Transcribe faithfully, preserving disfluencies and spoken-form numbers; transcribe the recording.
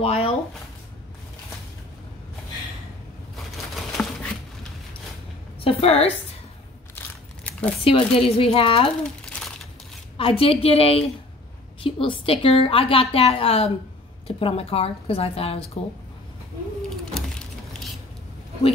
While. So first, let's see what goodies we have. I did get a cute little sticker. I got that um, to put on my car because I thought it was cool. We